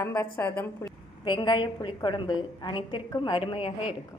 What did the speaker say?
சாம்பார் சாதம், வெங்காய புளிக்குழம்பு அனைத்திற்கும் அருமையாக இருக்கும்.